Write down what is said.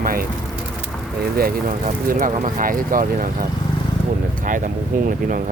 ใหม่ ไปเรื่อยๆพี่น้องครับอื่นเราก็มาขายคือเก่าพี่น้องครับหุ่นขายตำบักหุ่งเลยพี่น้องครับ